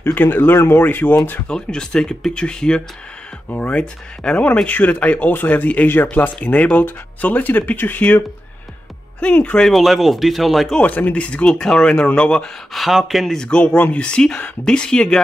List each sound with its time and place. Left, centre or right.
0.0 s speech: left
1.5 s speech: centre; by 8.2 s left
9.2 s speech: left
9.7 s speech: centre
10.8 s speech: left
12.7 s speech: centre
13.4 s speech: centre